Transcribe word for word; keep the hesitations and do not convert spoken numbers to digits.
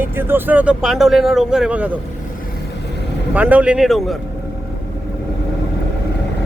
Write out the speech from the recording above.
ते दोस्त, तो पांडवलेणा डोंगर आहे बघा, तो पांडवलेणी डोंगर.